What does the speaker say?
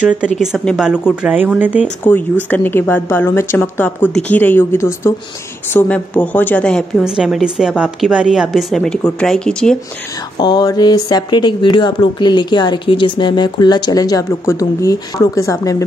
तरीके से अपने बालों को ड्राई होने दें। इसको यूज़ करने के बाद बालों में चमक तो आपको दिख ही रही होगी दोस्तों। सो मैं बहुत ज़्यादा हैप्पी हूँ इस रेमेडी से। अब आपकी बारी है, आप भी इस रेमेडी को ट्राई कीजिए। और सेपरेट एक वीडियो आप लोगों के लिए लेके आ रखी हूँ जिसमें मैं खुला चैलेंज आप लोग को दूंगी। आप लोग के सामने अपने।